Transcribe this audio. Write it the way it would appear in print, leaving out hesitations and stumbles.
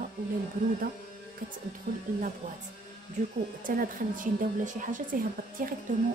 ولا البرودة كتدخل la boîte. Du coup حتى لا دخل شي ندا ولا شي حاجة تيهبط directement.